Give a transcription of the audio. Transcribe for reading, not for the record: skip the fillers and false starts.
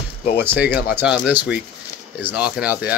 But what's taking up my time this week is knocking out the